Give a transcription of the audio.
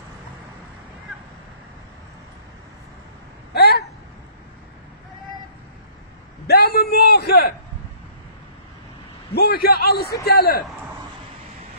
Hè? Bel me morgen! Morgen alles vertellen!